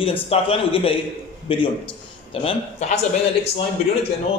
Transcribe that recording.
Impedance بتاعته يعني، ويجيبها إيه؟ Per unit، تمام. فحسب هنا ال X line per unit لأن هو.